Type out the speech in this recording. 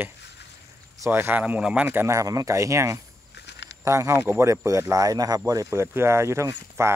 ซอยค่าน้ำมูกน้ำมันกันนะครับ ให้มันไกลแฮง ทางเฮาก็บ่ได้เปิดหลายนะครับ บ่ได้เปิดเพื่ออยู่เทิงฟ้า